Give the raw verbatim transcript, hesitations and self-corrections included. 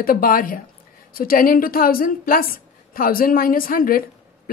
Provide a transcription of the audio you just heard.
With a bar here. So ten into thousand plus thousand minus hundred.